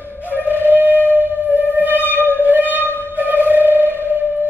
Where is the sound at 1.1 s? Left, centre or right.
Right.